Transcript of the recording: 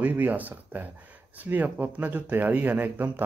भी आ सकता है। इसलिए आप अपना जो तैयारी है ना एकदम।